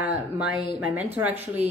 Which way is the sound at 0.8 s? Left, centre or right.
Centre.